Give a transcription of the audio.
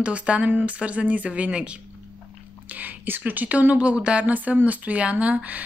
Да останем свързани завинаги. Изключително благодарна съм на Стояна.